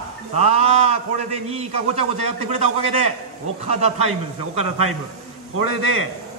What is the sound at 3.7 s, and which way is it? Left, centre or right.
Speech, centre.